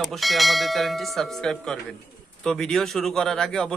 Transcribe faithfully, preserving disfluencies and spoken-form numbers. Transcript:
অবশ্যই আমাদের চ্যানেলটি সাবস্ক্রাইব করবেন। তো ভিডিও শুরু করার আগে অবশ্যই।